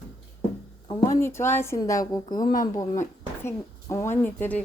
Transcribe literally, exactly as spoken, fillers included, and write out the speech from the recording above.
어머니 좋아하신다고 그것만 보면 생, 어머니 드리고.